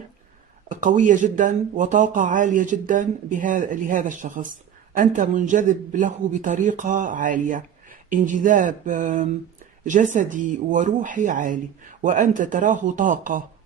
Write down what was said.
قوية جدا وطاقة عالية جدا لهذا الشخص. أنت منجذب له بطريقة عالية، انجذاب جسدي وروحي عالي، وأنت تراه طاقة.